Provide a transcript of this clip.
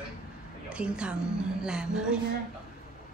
Thiên thần làm hết.